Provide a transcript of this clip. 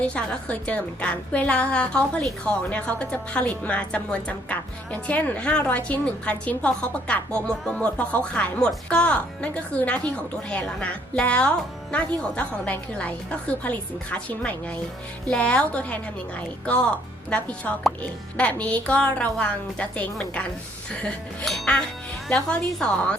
ติชาก็เคยเจอเหมือนกัน เวลาเขาผลิตของเนี่ยเขาก็จะผลิตมาจำนวนจำกัด อย่างเช่น 500 ชิ้น 1,000 ชิ้น พอเขาประกาศโปรโมทโปรโมทพอเขาขายหมด ก็นั่นก็คือหน้าที่ของตัวแทนแล้วนะ แล้วหน้าที่ของเจ้าของแบรนด์คืออะไร ก็คือผลิตสินค้าชิ้นใหม่ไง แล้วตัวแทนทำยังไงก็รับผิดชอบกันเอง แบบนี้ก็ระวังจะเจ๊งเหมือนกัน อ่ะ แล้วข้อที่ 2